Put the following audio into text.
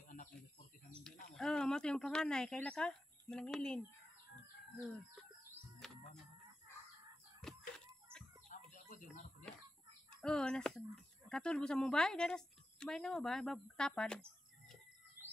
Anak ni Cortez ang Mindanao. Oh, mao to yung panganay. Kaila ka? Manang Ilin. Oh. Oh, nas katulbo sa mobile, daras bay na mo ba? Tapad.